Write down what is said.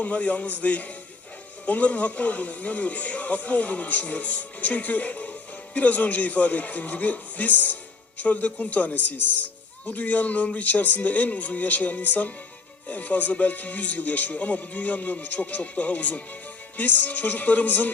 Onlar yalnız değil. Onların haklı olduğuna inanıyoruz. Haklı olduğunu düşünüyoruz. Çünkü biraz önce ifade ettiğim gibi biz çölde kum tanesiyiz. Bu dünyanın ömrü içerisinde en uzun yaşayan insan en fazla belki 100 yıl yaşıyor ama bu dünyanın ömrü çok çok daha uzun. Biz çocuklarımızın